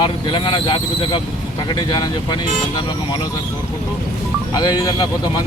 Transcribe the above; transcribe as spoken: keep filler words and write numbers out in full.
వారిని తెలంగాణ జాతిపితగా ప్రకటించాలని చెప్పని ఈ సందర్భంగా మరోసారి కోరుకుంటూ, అదేవిధంగా కొంతమంది.